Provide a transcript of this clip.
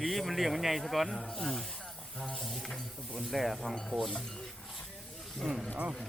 มันเลี้ยงมันใหญ่ซะก่อน ตำบลแร่พังโคน เอ้า